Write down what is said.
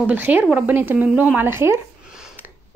بالخير وربنا يتمم لهم على خير.